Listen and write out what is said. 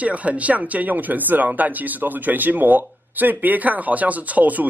很像兼用拳四郎，但其实都是全新模，所以别看好像是凑数。